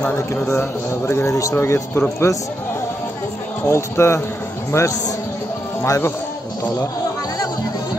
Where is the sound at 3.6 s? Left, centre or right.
Left.